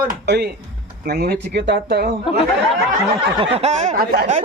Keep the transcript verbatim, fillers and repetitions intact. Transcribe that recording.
Oy, nanguhit si Kuya Tata oh.